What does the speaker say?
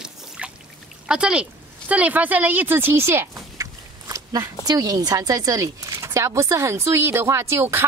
啊，这里发现了一只青蟹，那就隐藏在这里，只要不是很注意的话，就靠。